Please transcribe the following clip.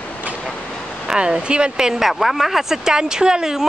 ที่มันเป็นแบบว่ามหัศจรรย์เชื่อหรือ